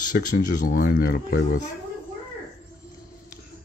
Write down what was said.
6 inches of line there to play with. Why won't it work?